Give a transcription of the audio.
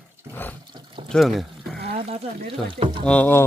저 형님. 아, 맞아. 내려갈 때.